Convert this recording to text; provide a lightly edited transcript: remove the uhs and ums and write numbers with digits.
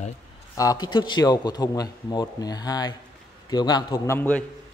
Đấy. Kích thước chiều của thùng này 1 này, 2, chiều ngang thùng 50.